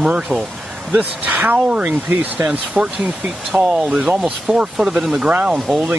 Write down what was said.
Myrtle. This towering piece stands 14 feet tall. There's almost 4 foot of it in the ground holding